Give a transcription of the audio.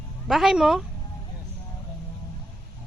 Bahay mo?